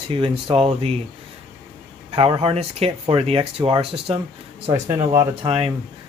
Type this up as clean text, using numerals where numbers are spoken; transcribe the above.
To install the power harness kit for the X2R system. So I spent a lot of time.